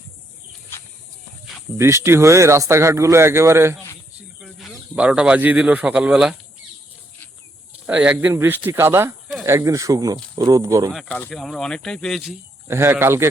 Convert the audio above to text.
বৃষ্টি হয়ে রাস্তাঘাটগুলো একেবারে 12টা বাজিয়ে দিল সকালবেলা। একদিন বৃষ্টি কাদা, একদিন শুকনো রোদ গরম। কালকে আমরা অনেকটাই পেয়েছি। হ্যাঁ, কালকে।